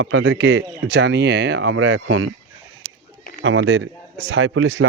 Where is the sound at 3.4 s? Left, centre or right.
Right.